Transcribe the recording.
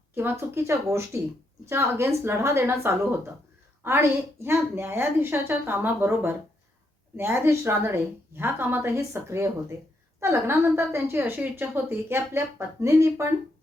किंवा चुकीच्या गोष्टीच्या अगेन्स्ट लढा देणं चालू होतं आणि ह्या न्यायाधीशाच्या कामाबरोबर न्यायाधीश रानडे ह्या कामातही सक्रिय होते. तर लग्नानंतर त्यांची अशी इच्छा होती की आपल्या पत्नीनी पण.